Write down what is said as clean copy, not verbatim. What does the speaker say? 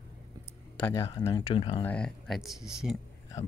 大家还能正常来寄信啊。